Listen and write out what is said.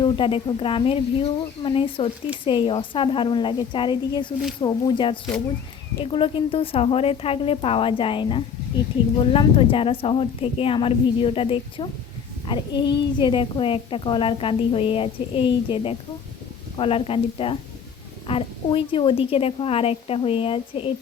ভিউটা দেখো, গ্রামের ভিউ মানে সত্যি সেই অসাধারণ লাগে। চারিদিকে শুধু সবুজ আর সবুজ। এগুলো কিন্তু শহরে থাকলে পাওয়া যায় না। কি ঠিক বললাম তো, যারা শহর থেকে আমার ভিডিওটা দেখছো? আর এই যে দেখো একটা কলার কাঁদি হয়ে আছে, এই যে দেখো কলার কাঁদিটা। আর ওই যে ওদিকে দেখো আর একটা হয়ে আছে।